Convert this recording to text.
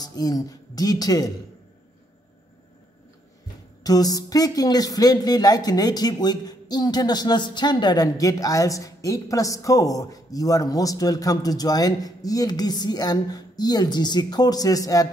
In detail. To speak English fluently like a native with international standard and get IELTS 8+ score, you are most welcome to join ELDC and ELGC courses at